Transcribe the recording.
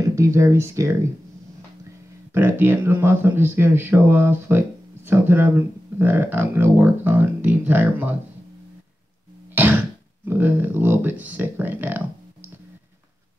Be very scary. But at the end of the month, I'm just going to show off like something that I'm going to work on the entire month. I'm a little bit sick right now.